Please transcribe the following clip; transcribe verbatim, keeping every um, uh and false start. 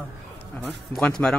Apa? Bukan sembarang.